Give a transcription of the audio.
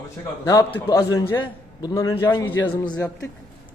Ne yaptık bu az önce? Bundan önce hangi cihazımızı yaptık?